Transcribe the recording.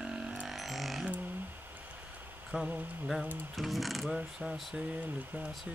Come on down to the worst I see in the grassy.